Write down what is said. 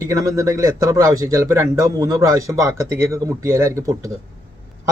പൊട്ടിക്കണമെന്നുണ്ടെങ്കിൽ എത്ര പ്രാവശ്യം, ചിലപ്പോൾ രണ്ടോ മൂന്നോ പ്രാവശ്യം വാക്കത്തേക്കൊക്കെ മുട്ടിയാലായിരിക്കും പൊട്ടുന്നത്.